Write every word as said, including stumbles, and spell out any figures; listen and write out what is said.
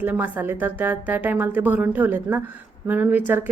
मसाले, तर त्या त्या टायमाला ते भरून ठेवलेत ना, म्हणून विचार.